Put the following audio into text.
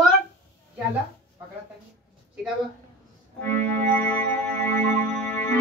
जाला पकड़ा तनी, ठीक है बा।